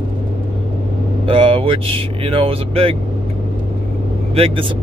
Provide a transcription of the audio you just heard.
Which, you know, was a big, big disappointment.